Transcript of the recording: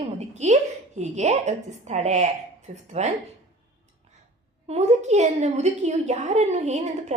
ಮುದುಕಿ ಹೀಗೆ ಯೋಚಿಸ್ತಾಳೆ. Fifth one, ಮುದುಕಿಯು ಯಾರನ್ನು ಏನೆಂದು